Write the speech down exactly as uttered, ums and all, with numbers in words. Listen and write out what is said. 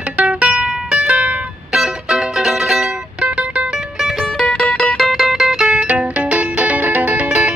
(no speech)